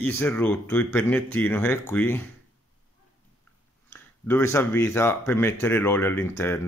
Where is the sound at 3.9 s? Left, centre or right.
Centre.